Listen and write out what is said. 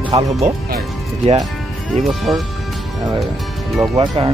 ভাল হ'ব। এতিয়া এইবছৰ লগোৱাৰ কাৰণে।